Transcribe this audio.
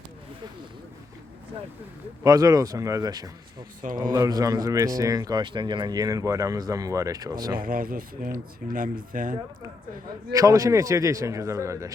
Bazar olsun qardaşım. Çox sağ ol. Allah rızanızı versin. Qarşıdan gələn yeni il bayramınız da mübarək olsun. Allah razı olsun cümləmizdən. Çalışı neçəyə deyirsən gözəl qardaş?